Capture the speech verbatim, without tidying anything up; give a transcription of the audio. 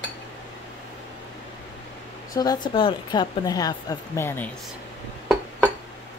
So that's about a cup and a half of mayonnaise.